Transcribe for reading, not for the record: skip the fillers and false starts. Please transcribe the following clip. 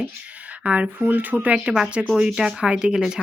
আর ফুল ছোট একটা বাচ্চাকে ওইটা খাওয়াইতে গেলে।